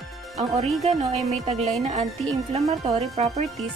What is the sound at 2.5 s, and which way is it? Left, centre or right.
Speech, right.